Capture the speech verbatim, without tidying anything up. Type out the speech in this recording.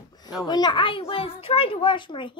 Oh my When I was trying to wash my